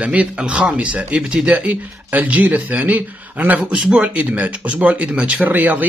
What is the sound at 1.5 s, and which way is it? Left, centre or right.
Speech, right.